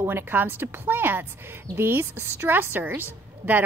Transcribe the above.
When it comes to plants, these stressors that